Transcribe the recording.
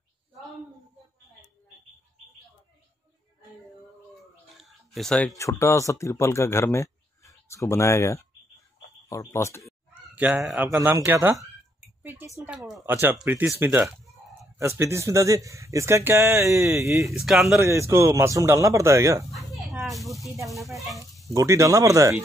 ऐसा एक छोटा सा तिरपाल का घर में इसको बनाया गया। और प्लास्टिक क्या है, आपका नाम क्या था? प्रीतिस्मिता बोरो। अच्छा, प्रीतिस्मिता। प्रीतिस्मिता जी, इसका क्या है, इसका अंदर इसको मशरूम डालना पड़ता है क्या? हाँ, गोटी डालना पड़ता है। गोटी डालना पड़ता है।